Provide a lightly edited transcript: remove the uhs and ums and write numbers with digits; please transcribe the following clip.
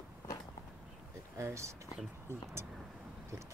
Dit is van heat. Dit.